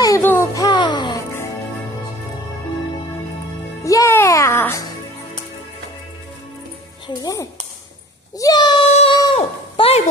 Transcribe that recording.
Bible pack! Yeah! Yeah! Yeah! Bible.